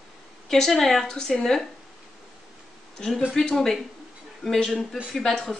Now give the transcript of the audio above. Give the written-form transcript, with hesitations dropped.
Caché derrière tous ces nœuds, je ne peux plus tomber, mais je ne peux plus battre.